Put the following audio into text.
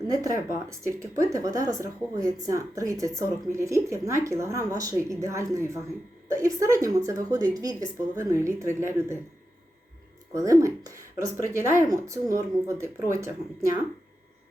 Не треба стільки пити, вода розраховується 30-40 мл на кілограм вашої ідеальної ваги. Та і в середньому це виходить 2-2,5 літри для людини. Коли ми розподіляємо цю норму води протягом дня,